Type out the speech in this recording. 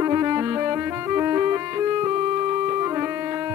(no speech)